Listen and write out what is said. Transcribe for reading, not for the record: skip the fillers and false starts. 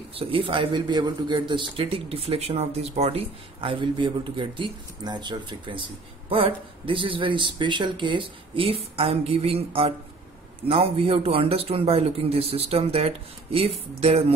So if I will be able to get the static deflection of this body, I will be able to get the natural frequency. But this is very special case. If I am giving a, now we have to understand by looking this system that if there are